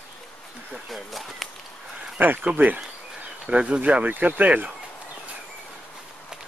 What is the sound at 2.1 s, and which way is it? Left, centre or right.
Speech, right.